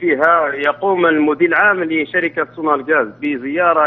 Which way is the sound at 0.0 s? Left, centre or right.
Centre.